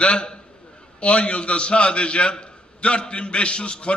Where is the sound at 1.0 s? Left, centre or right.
Left.